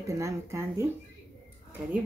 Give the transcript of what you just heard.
Namwe kandi karibu.